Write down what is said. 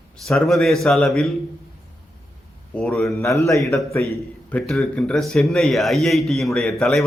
சர்வதேச அளவில் ஒரு நல்ல இடத்தை பெற்றிருக்கின்ற சென்னை ஐஐடியினுடைய தலைவர்.